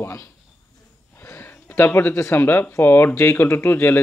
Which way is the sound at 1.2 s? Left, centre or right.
Left.